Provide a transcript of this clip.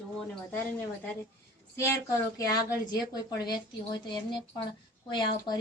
જુઓ અને વધારે ને વધારે શેર કરો કે આગળ જે કોઈ પણ વ્યક્તિ હોય તો એમને પણ કોઈ આવો.